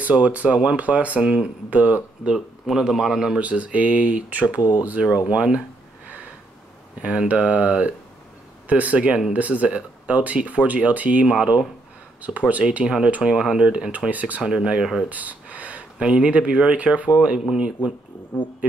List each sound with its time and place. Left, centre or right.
0.0 s speech: right
2.3 s speech: centre
3.3 s speech: centre
4.6 s speech: left
5.3 s speech: centre
7.0 s speech: centre
12.8 s speech: centre
15.0 s speech: right